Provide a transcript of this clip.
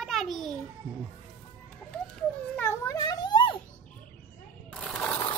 Daddy.